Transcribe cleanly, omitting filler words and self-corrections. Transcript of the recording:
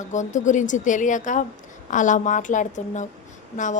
గొంతు గురించి తెలియక అలా మాట్లాడుతున్నావు. నా.